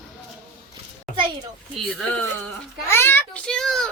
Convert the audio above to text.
Hero. Hero.